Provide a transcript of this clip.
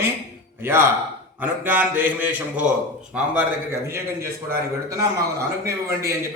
అయ్యా అనుజ్ఞాన్ దేహిమే శంభో, స్వామివారి దగ్గరికి అభిషేకం చేసుకోవడానికి వెళుతున్నాం, మాకు అనుజ్ఞ ఇవ్వండి అని చెప్పి.